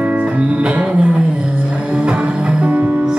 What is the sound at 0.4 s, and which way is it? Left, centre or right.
Music, right.